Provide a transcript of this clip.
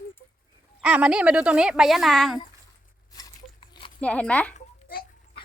อ่ะมานี่มาดูตรงนี้ใบยะนาง เนี่ยเห็นไหม